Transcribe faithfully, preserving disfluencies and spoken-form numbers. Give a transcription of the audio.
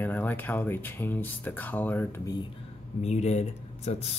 And I like how they changed the color to be muted, so it's